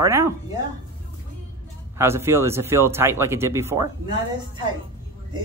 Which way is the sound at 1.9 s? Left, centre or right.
Centre.